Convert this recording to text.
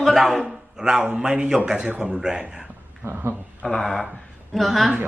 เราไม่นิยมการใช้ความรุนแรงค่ะ อะไร เหรอฮะ